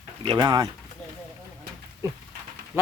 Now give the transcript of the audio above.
Biar, biar ai.